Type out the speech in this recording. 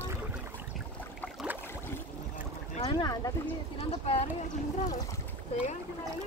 Ana, andate tirando para arriba concentrado. Se llegan a quedar.